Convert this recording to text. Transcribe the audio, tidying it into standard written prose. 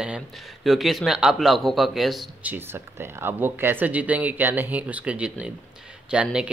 हैं, क्योंकि इसमें आप लाखों का केस जीत सकते हैं। अब वो कैसे जीतेंगे क्या नहीं, उसके जीतने जानने के।